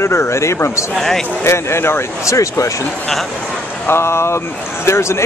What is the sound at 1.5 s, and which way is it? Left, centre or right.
Speech, left.